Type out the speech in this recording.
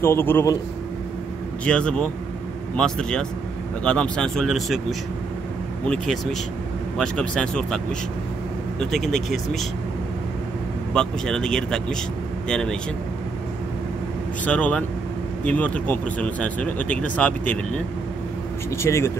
Nolu grubun cihazı bu. Master cihaz. Bak adam sensörleri sökmüş. Bunu kesmiş. Başka bir sensör takmış. Ötekini de kesmiş. Bakmış herhalde, geri takmış deneme için. Şu sarı olan inverter kompresörünün sensörü. Öteki de sabit devirli. Şimdi içeriye götür.